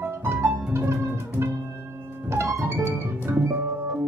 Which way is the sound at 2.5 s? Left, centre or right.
Right.